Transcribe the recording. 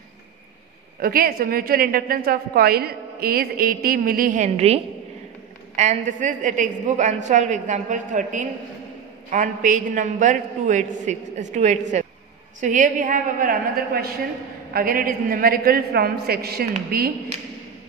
Okay, so mutual inductance of coil is 80 millihenry, and this is a textbook unsolved example 13 on page number 286, 287. So here we have our another question. Again it is numerical from section B.